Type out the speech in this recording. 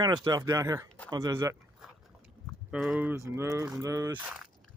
Kind of stuff down here. Oh, there's that. Those and those and those.